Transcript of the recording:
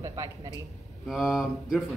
Bit by committee? Different.